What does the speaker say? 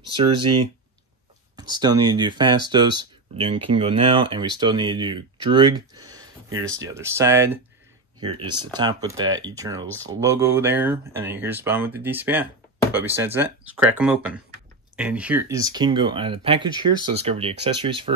Sirzy. Still need to do Phastos. We're doing Kingo now, and we still need to do Druig. Here's the other side. Here is the top with that Eternals logo there, and then here's the bottom with the DCPI. But besides that, let's crack them open. And here is Kingo out of the package here, so let's go over the accessories first.